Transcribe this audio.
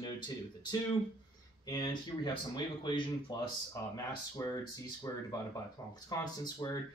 Notate it with a 2. And here we have some wave equation plus mass squared, c squared divided by Planck's constant squared.